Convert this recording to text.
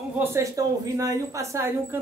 Como vocês estão ouvindo aí, o passarinho cantando.